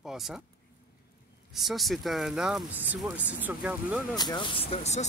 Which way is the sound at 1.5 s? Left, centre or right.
Centre.